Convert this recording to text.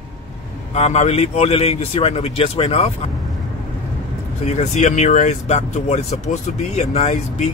I will leave all the link you see right now. It just went off. So you can see a mirror is back to what it's supposed to be, a nice big